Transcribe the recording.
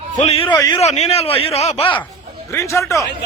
Full hero, hero ನೀನೇ ಅಲ್ವಾ hero? ಬಾ, ಗ್ರೀನ್ ಶರ್ಟ್.